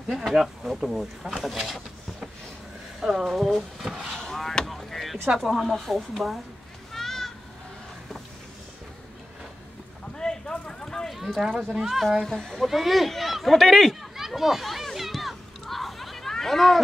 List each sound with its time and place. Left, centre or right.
0.4 s speech: centre
3.0 s speech: centre
4.2 s a sound: centre
5.4 s speech: centre
6.9 s children playing: centre
10.1 s a sound: centre
11.1 s speech: centre
12.3 s speech: centre
12.6 s a sound: centre